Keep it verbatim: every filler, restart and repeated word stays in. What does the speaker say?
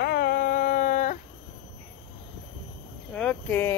Okay.